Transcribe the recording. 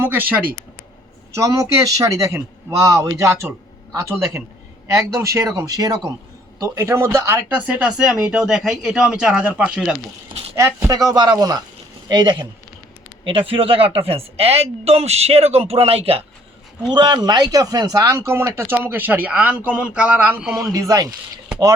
চমকের শাড়ি, চমকের শাড়ি দেখেন, ওয়াও, ওই যে আঁচল, আঁচল দেখেন একদম সেরকম সেরকম। তো এটার মধ্যে আরেকটা সেট আছে, আমি এটাও দেখাই। এটাও আমি 4500ই রাখবো, এক টাকাও বাড়াবো না। এই দেখেন, এটা ফিরোজা কালারটা ফ্রেন্ডস, একদম সেরকম, পুরা নায়িকা, পুরা নায়িকা ফ্রেন্ডস। আনকমন একটা চমকের sari, uncommon colour, uncommon design.